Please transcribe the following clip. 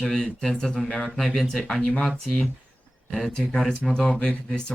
Żeby ten sezon miał jak najwięcej animacji, tych Garry's Modowych.